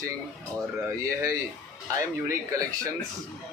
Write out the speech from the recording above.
और ये है I am unique collections.